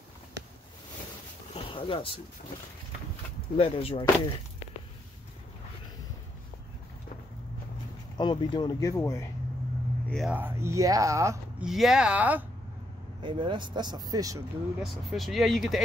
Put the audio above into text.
I got some letters right here. I'm gonna be doing a giveaway. Yeah. Hey man, that's official, dude. That's official. Yeah, you get the